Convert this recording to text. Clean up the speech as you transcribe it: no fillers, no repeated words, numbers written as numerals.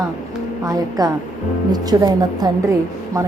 ఆ యొక్క నిత్యుడైన తండ్రి మన.